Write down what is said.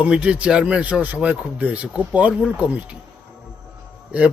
কমিটির চেয়ারম্যান সহ সবাই ক্ষুব্ধ হয়েছে। খুব পাওয়ারফুল কমিটি।